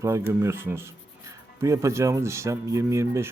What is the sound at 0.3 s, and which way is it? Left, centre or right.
Speech, centre.